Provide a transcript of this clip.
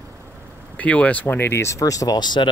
POS 180 is first of all set